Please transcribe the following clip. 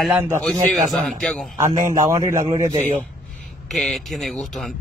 Hablando aquí en esta zona. Santiago. Amén, la honra y la gloria de Dios. Que tiene gusto,